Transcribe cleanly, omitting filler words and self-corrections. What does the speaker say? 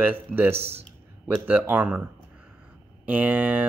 With the armor. And